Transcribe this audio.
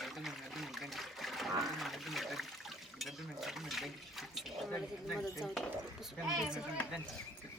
मला तिथली मदत जाऊ दे.